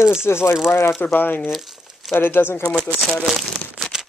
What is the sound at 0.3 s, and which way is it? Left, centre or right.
Speech, left.